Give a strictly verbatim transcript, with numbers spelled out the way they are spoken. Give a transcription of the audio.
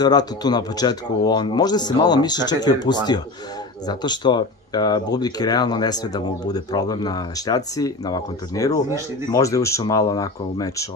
Verovatno tu na početku on, možda se malo Miša čak i opustio, zato što uh, Bublik realno ne sme da mu bude problem na šljaci, na ovakvom turniru. Možda je ušao malo onako u meč.